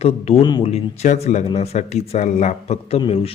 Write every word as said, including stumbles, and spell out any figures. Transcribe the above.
दोन मुलींच्याच लग्नासाठीचा लाभ फक्त मिळू.